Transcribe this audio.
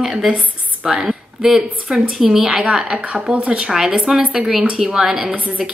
This sponge. It's from Teami. I got a couple to try. This one is the green tea one, and this is a